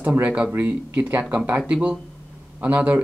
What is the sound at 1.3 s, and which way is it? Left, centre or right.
Speech, centre.